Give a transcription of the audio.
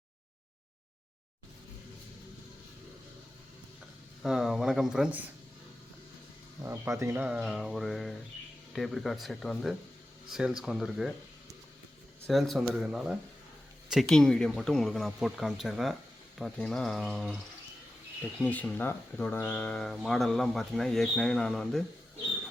வணக்கம் ஃப்ரெண்ட்ஸ். பார்த்தீங்கன்னா ஒரு tape record set வந்து சேல்ஸ்க்கு வந்திருக்கு. சேல்ஸ் வந்திருக்கிறதுனால செக்கிங் வீடியோ மட்டும் உங்களுக்கு நான் போட்டு காமிச்சிடுறேன். பார்த்தீங்கன்னா டெக்னீஷியன் தான். இதோட மாடல்லாம் பார்த்தீங்கன்னா ஏற்கனவே நான் வந்து